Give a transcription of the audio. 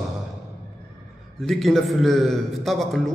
اللي كاينه في الطابق الأول.